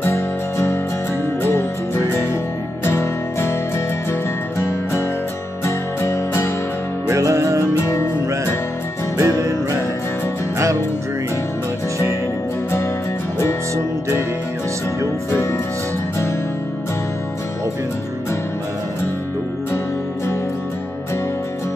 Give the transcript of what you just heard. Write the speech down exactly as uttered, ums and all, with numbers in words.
You walked away. Well, I'm eating right, living right, and I don't drink much anymore. I hope someday I'll see your face walking through my door.